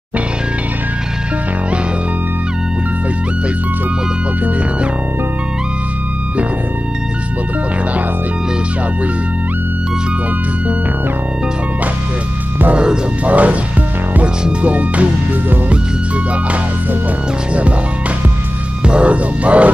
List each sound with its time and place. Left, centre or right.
12.7 s speech: centre
13.2 s speech: right
18.9 s speech: right